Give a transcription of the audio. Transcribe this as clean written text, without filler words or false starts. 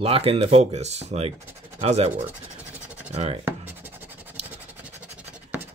Lock in the focus. Like, how's that work? All right.